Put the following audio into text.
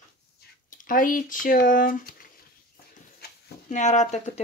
Aici ne arată câte